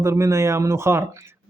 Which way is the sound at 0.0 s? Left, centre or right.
Right.